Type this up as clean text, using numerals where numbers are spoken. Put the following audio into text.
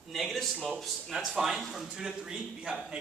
Negative slopes, and that's fine. From 2 to 3, we have